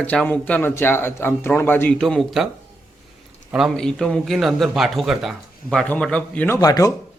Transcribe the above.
ચા મૂકતા ને ચા આમ ત્રણ બાજુ ઈંટો મૂકતા, પણ આમ ઈંટો મૂકીને અંદર ભાઠો કરતા. ભાઠો મતલબ you know ભાઠો.